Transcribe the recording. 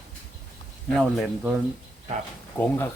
แนวเล่นตัว ครับ โกง